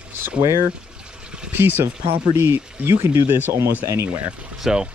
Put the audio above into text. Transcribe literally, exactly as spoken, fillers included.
square piece of property. You can do this almost anywhere. So.